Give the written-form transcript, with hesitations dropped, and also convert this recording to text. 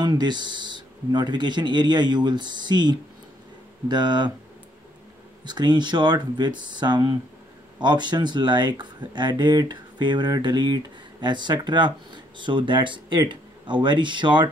This notification area, you will see the screenshot with some options like edit, favorite, delete, etc. So that's it. A very short.